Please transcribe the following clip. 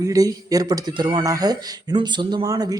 வீடை ஏற்படுத்தி தருவானாக. இன்னும் சொந்தமான வீட்டை.